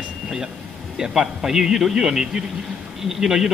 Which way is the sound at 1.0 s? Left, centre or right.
Centre.